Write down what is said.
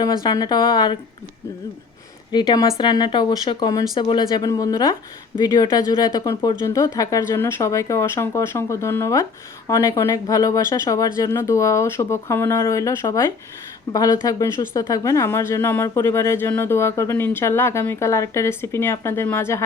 মাছ রান্নাটা আর রিটা মাছ রান্নাটা অবশ্যই কমেন্টসে বলে যাবেন বন্ধুরা। ভিডিওটা জুড়ে এতক্ষণ পর্যন্ত থাকার জন্য সবাইকে অসংখ্য অসংখ্য ধন্যবাদ। অনেক অনেক ভালোবাসা সবার জন্য, দোয়া ও শুভকামনা রইল। সবাই ভালো থাকবেন, সুস্থ থাকবেন, আমার জন্য আমার পরিবারের জন্য দোয়া করবেন। ইনশাল্লাহ আগামীকাল আরেকটা রেসিপি নিয়ে আপনাদের মাঝে।